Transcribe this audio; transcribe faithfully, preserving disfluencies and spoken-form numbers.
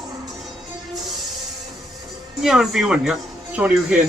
เนี่ยมัน feel เหมือนเนี้ยโชริวเคน